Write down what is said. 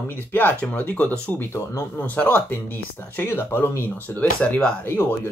Mi dispiace, me lo dico da subito, non sarò attendista. Cioè io da Palomino, se dovesse arrivare, io voglio